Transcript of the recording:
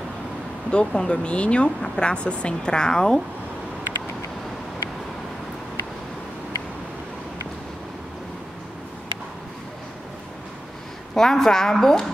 Do condomínio, a praça central. Lavabo.